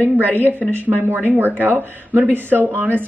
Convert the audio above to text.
Ready. I finished my morning workout. I'm gonna be so honest.